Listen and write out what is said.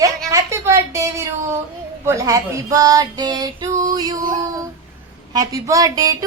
Happy birthday Viru बोल. Happy birthday to you, happy birthday to.